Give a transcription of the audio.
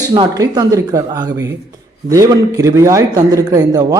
நாட்களை தந்திருக்கிறார். ஆகவே தேவன் கிருபையாய் தந்திருக்கிற இந்த